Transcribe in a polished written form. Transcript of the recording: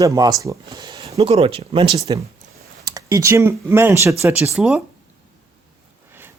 Масло. Ну, коротше, менше з тим. І чим менше це число,